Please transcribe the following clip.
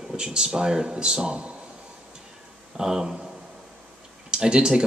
which inspired the song. I did take a